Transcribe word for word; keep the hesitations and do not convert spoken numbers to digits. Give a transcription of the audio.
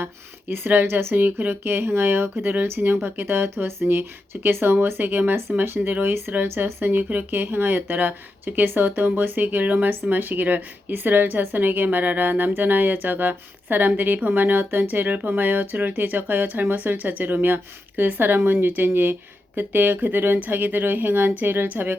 이스라엘 자손이 그렇게 행하여 그들을 진영 밖에다 두었으니 주께서 모세에게 말씀하신 대로 이스라엘 자손이 그렇게 행하였더라. 주께서 또 모세에게 일러 말씀하시기를 이스라엘 자손에게 말하라. 남자나 여자가 사람들이 범하는 어떤 죄를 범하여 주를 대적하여 잘못을 저지르며 그 사람은 유죄니 그때 그들은 자기들의 행한 죄를 자백.